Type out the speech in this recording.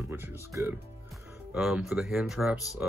Which is good. For the hand traps,